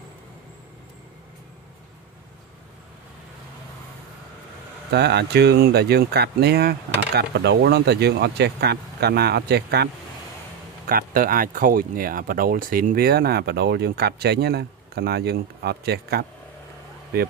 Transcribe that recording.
តែអាជើងដែលយើងកាត់នេះអាកាត់បដូលហ្នឹងតែយើងអត់ចេះកាត់កាលណាអត់ចេះកាត់កាត់ទៅអាចខូចនេះអាបដូលស៊ីនវាណាបដូលយើងកាត់ចេញណាកាលណាយើងអត់ចេះកាត់វា។